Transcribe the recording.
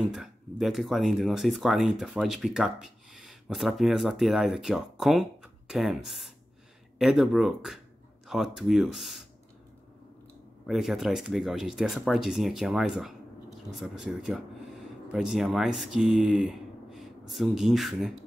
Década 40, 1940, Ford Pickup. Mostrar primeiro as laterais aqui, ó. Comp Cams, Edelbrock, Hot Wheels. Olha aqui atrás que legal, gente. Tem essa partezinha aqui a mais, ó. Deixa eu mostrar pra vocês aqui, ó. Partezinha a mais que um guincho, né?